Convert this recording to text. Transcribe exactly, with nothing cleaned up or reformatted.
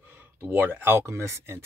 The Water Alchemist, and